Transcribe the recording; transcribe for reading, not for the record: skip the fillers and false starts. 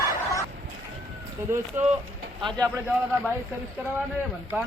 તો દોસ્તો, આજે આપણે જવાના હતા બાઇક સર્વિસ કરાવવાને વનપાન.